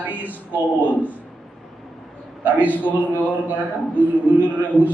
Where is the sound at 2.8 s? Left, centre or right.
Left.